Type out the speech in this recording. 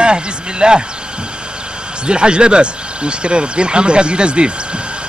بسم الله. سيدي الحاج لاباس؟ نشكر ربي، الحمد لله. Mamnk ad tgit a sidi?